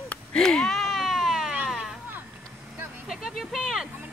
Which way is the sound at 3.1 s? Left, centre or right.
Centre.